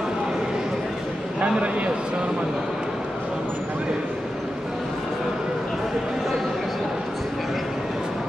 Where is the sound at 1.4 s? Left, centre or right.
Right.